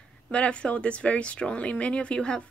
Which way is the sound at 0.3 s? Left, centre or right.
Centre.